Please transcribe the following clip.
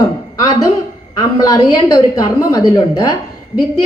അതും നമ്മൾ അറിയേണ്ട ഒരു കർമ്മം അതിലുണ്ട്. വിദ്യ.